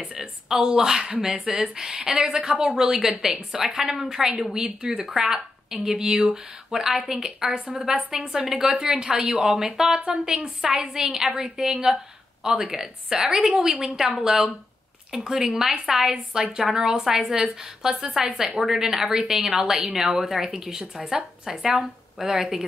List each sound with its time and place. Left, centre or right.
0.0 s a sound: right
0.5 s a woman's voice: centre
13.5 s a woman's voice: right
13.7 s a woman's voice: centre